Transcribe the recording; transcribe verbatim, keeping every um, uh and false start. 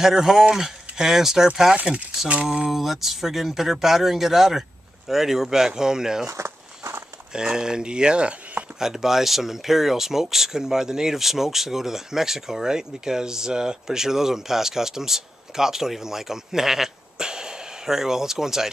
Head her home and start packing. So let's friggin' pitter patter and get at her. Alrighty, we're back home now. And yeah, I had to buy some Imperial smokes. Couldn't buy the native smokes to go to the Mexico, right? Because uh, pretty sure those wouldn't pass customs. Cops don't even like them. Nah. Alright, well, let's go inside.